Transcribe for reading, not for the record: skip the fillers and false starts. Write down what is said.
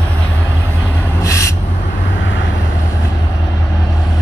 (no speech)